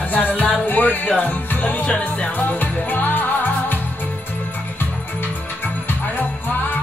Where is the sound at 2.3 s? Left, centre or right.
Left.